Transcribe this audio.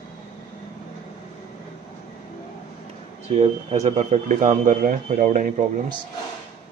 तो ये ऐसे परफेक्टली काम कर रहे हैं without any problems.